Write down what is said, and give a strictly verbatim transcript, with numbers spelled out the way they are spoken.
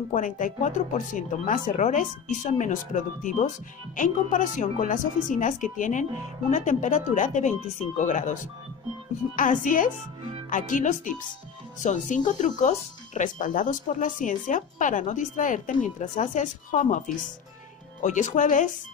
cuarenta y cuatro por ciento más errores y son menos productivos en comparación con las oficinas que tienen una temperatura de veinticinco grados. Así es, aquí los tips. Son cinco trucos respaldados por la ciencia para no distraerte mientras haces home office. Hoy es jueves.